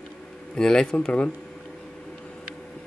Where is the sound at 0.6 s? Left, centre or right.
Centre.